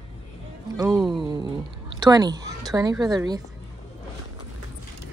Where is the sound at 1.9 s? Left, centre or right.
Centre.